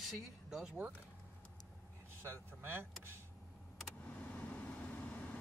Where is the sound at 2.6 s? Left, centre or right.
Right.